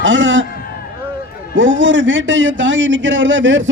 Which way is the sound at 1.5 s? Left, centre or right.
Right.